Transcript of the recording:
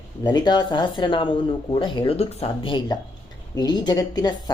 ಲಲಿತಾ ಸಹಸ್ರನಾಮವನ್ನು ಕೂಡ ಹೇಳೋದಕ್ಕೆ ಸಾಧ್ಯ ಇಲ್ಲ. ಇಡೀ ಜಗತ್ತಿನ.